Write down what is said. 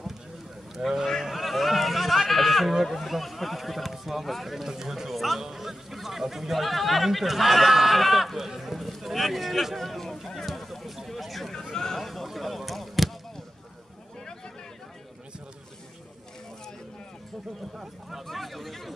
A když jsem jako za špatičku, tak to sláva, tak to. A to udělají proti tomu Interu.